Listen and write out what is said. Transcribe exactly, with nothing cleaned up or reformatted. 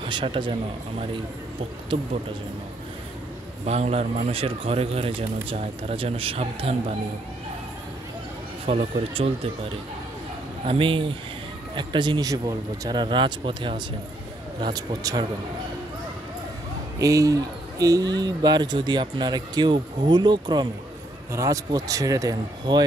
ভাষাটা যেন, আমার এই বক্তব্যটা যেন বাংলার মানুষের ঘরে ঘরে যেন যায়, তারা যেন সাবধান বাণী ফলো করে চলতে পারে। আমি একটা জিনিসই বলবো, যারা রাজপথে আছেন রাজপথ ছাড়বেন না। এই এইবার যদি আপনারা কেউ ভুলক্রমে রাজপথ ছেড়ে দেন, ভয়।